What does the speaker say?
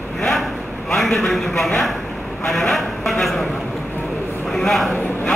இதை மானிட்டர் பண்ணிட்டு இருப்பாங்க. அதனால பேச வேண்டாம், புரியுங்களா?